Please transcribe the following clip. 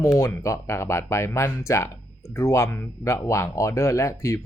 มูลก็กากบาทไปมันจะรวมระหว่าง order และ people.